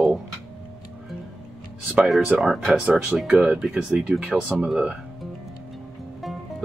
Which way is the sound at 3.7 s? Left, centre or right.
Centre.